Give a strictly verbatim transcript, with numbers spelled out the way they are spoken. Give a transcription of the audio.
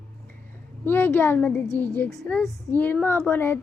Niye gelmedi diyeceksiniz. yirmi abone.